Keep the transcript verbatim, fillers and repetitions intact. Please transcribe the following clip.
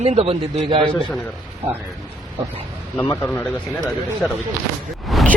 ಎಲ್ಲಿಂದ ಬಂದಿದ್ದು ಈಗ? ಬಸವೇಶ್ವರ ನಗರ. ಹಾಂ, ಓಕೆ. ನಮ್ಮ ಕರುನಾಡ ಸೇನೆ ರಾಜ್ಯಾಧ್ಯಕ್ಷ ರವಿಕುಮಾರ್.